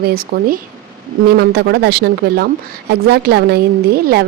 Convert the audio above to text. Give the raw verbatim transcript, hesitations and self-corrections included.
వేసుకొని మేమంతా కూడా దర్శనానికి వెళ్ళాం. ఎగ్జాక్ట్ లెవెన్ అయ్యింది. లెవెన్.